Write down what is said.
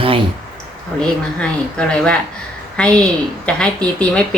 ให้ เอาเลขมาให้ก็เลยว่าให้จะให้ตีตีไม่เป็น